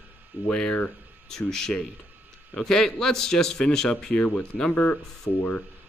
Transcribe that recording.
where to shade. Okay, let's just finish up here with number 4.